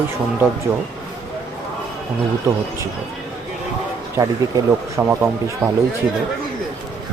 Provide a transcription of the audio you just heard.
সৌন্দর্য অনুভূত হচ্ছিল। চারিদিকে লোক সমাগম বেশ ভালোই ছিল।